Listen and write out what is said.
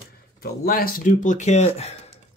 The last duplicate.